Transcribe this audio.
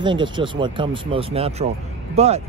Think it's just what comes most natural. But